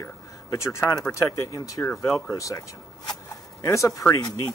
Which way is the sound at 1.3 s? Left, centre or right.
Left.